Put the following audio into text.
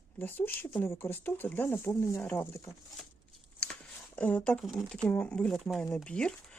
Для суші вони використовуються для наповнення равлика. Так, такий вигляд має набір.